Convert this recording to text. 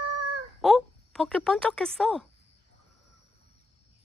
어? 밖에 번쩍했어.